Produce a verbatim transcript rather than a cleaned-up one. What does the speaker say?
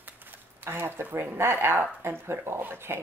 I have to bring that out and put all the chain.